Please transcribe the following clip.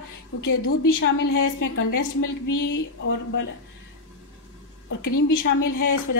क्योंकि दूध भी शामिल है इसमें, कंडेंस्ड मिल्क भी और क्रीम भी शामिल है, इस वजह।